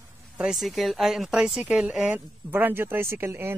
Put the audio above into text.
Tricycle, ay, tricycle and brand new tricycle and.